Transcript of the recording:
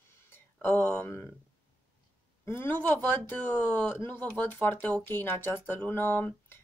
Nu vă văd foarte ok în această lună.